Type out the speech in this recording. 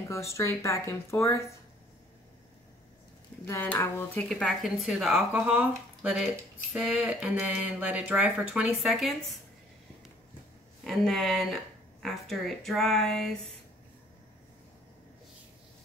Go straight back and forth. Then I will take it back into the alcohol, let it sit, and then let it dry for 20 seconds. And then after it dries,